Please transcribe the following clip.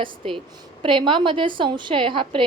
असते. प्रेमामध्ये संशय हा प्रेम.